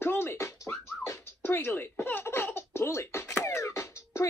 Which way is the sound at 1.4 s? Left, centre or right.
Left.